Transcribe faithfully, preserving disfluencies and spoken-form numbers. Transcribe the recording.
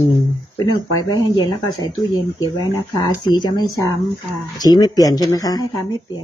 ไปนึ่งปล่อยไว้ให้เย็นแล้วก็ใส่ตู้เย็นเก็บไว้นะคะ สีจะไม่ช้ำค่ะ สีไม่เปลี่ยนใช่ไหมคะ ไม่ค่ะไม่เปลี่ยน